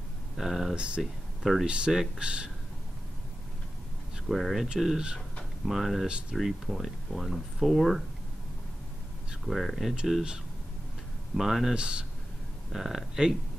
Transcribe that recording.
Let's see, 36 square inches minus 3.14 square inches minus 8.